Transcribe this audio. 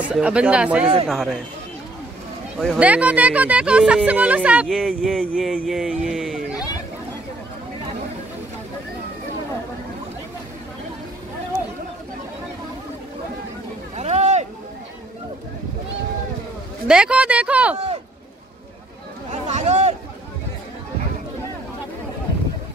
बिंदास मजे से नहा रहे हैं। देखो देखो देखो, सबसे बोलो सब। ये। देखो देखो।